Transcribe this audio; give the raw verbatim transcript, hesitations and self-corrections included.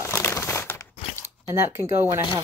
And that can go when I have